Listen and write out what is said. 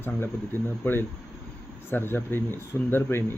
चांगल्या पद्धतीनं पळेल. सर्जाप्रेमी, सुंदरप्रेमी.